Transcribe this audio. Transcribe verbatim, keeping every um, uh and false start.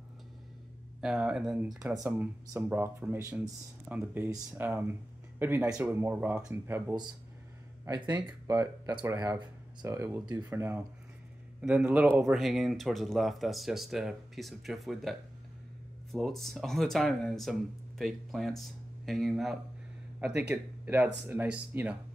Uh, and then kind of some, some rock formations on the base. Um, it'd be nicer with more rocks and pebbles, I think, but that's what I have, so it will do for now. And then the little overhanging towards the left, that's just a piece of driftwood that floats all the time, and then some fake plants hanging out. I think it, it adds a nice, you know,